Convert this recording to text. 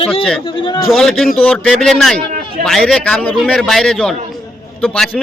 হচ্ছে জল, কিন্তু ওর টেবিলে নাই, বাইরে রুমের বাইরে জল। তো 5।